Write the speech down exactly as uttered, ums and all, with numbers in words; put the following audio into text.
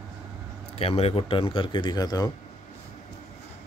कैमरे को टर्न करके दिखाता हूँ।